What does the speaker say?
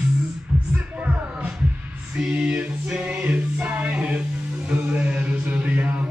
Zipper. See it, say it, sign it. The letters of the alphabet.